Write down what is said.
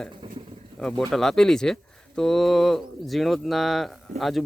Bottle આપેલી છે. તો ઝીણોદના આજુ.